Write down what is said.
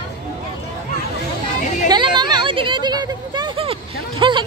চলো মামা, ওইদিকে ওইদিকে ওইদিকে। খেলো।